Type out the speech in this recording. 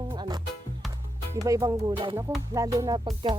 Ano, iba-ibang gulay. Nako, lalo na pagka